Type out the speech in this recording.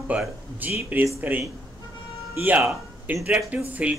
पर जी प्रेस करें या इंटरैक्टिव फिल।